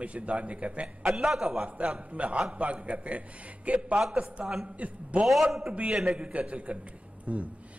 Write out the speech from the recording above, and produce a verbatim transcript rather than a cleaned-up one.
दान ये कहते हैं, अल्लाह का वास्ता, हम तुम्हें हाथ पा के कहते हैं कि Pakistan is born to be an agricultural country।